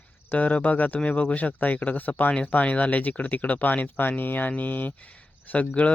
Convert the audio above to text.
तर बघा, तुम्ही बघू शकता इकडं कसं पाणीच पाणी झालं आहे, जिकडं तिकडं पाणीच पाणी आणि सगळं.